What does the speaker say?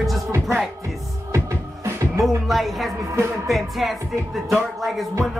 Just for practice. Moonlight has me feeling fantastic. The dark light is when